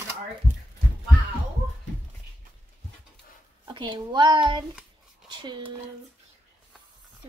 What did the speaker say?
Art. Wow. Okay, 1, 2,